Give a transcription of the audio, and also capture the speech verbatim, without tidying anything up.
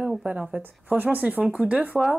Ou pas là en fait? Franchement, s'ils font le coup deux fois,